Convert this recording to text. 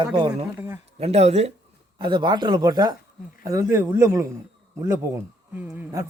வரணும். ரெண்டாவது அதை வாட்டரில் போட்டால் அது வந்து உள்ளே முழுகணும், உள்ளே போகணும். நான்.